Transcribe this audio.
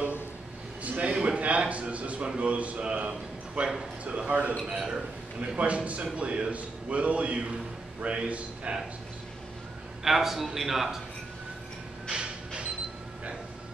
Staying with taxes, this one goes quite to the heart of the matter. And the question simply is, will you raise taxes? Absolutely not. Okay.